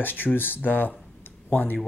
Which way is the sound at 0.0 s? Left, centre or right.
Left.